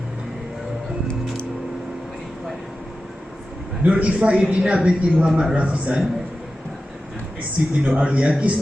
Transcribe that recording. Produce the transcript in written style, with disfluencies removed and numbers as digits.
Nur Ifa Irdina binti Muhammad Rafizan. Siti Nur Arliakis.